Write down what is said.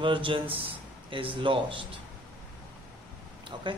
Convergence is lost. Okay.